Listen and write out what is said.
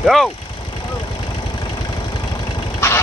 Yo.